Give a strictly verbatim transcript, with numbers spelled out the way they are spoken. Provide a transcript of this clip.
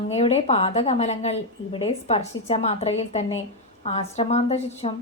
അങ്ങയുടെ പാദകമലങ്ങൾ ഇവിടെ സ്പർശിച്ച മാത്രയിൽ തന്നെ ആശ്രമാന്തരീക്ഷം.